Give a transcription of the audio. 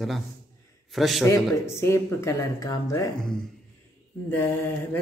இதெல்லாம் ஃப்ரெஷ் சேப்பு கலர் காம்பு. இந்த.